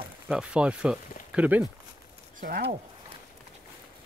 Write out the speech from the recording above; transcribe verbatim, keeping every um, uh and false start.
About five foot. Could have been. It's an owl.